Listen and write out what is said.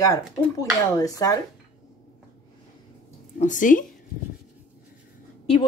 Un puñado de sal, así, y voy